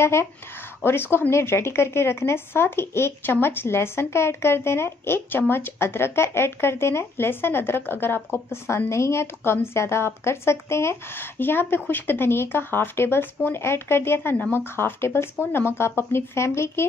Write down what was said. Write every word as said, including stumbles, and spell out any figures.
है और इसको हमने रेडी करके रखना है। साथ ही एक चम्मच लहसुन का ऐड कर देना है, एक चम्मच अदरक का ऐड कर देना है। लहसुन अदरक अगर आपको पसंद नहीं है तो कम ज़्यादा आप कर सकते हैं। यहाँ पे खुश्क धनिए का half table spoon add कर दिया था, नमक half table spoon. नमक आप अपनी फैमिली के।